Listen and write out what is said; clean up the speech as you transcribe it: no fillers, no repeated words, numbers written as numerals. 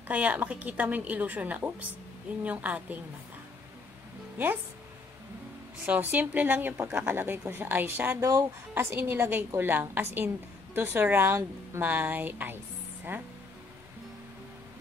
Kaya makikita mo yung illusion na, oops, yun yung ating mata. Yes? So, simple lang yung pagkakalagay ko sa eyeshadow. As in, nilagay ko lang. As in, to surround my eyes. Ha?